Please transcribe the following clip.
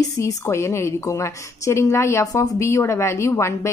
C ஸ்கொயர்னு எழுதிக்கோங்க. சரிங்களா? எஃப் ஆஃப் பியோட வேல்யூ 1 by.